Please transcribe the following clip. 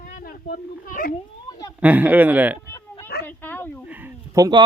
น่ะบนอยู่ข้างหูอยาก เออนั่นแหละ แต่เช้าอยู่ ผมก็